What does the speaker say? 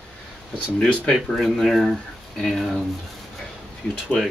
Got some newspaper in there and a few twigs.